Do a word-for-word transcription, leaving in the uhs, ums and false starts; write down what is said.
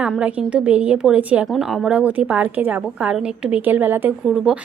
আমরা কিন্তু বেরিয়ে পড়েছি, এখন অমরাবতী পার্কে যাব, কারণ একটু বিকেলবেলাতে ঘুরবো।